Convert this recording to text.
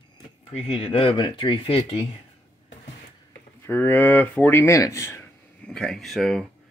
Preheated oven at 350 for 40 minutes. Okay, so.